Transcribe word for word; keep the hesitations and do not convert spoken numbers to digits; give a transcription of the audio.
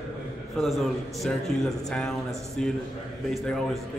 I feel as though Syracuse as a town, as a student base, they always they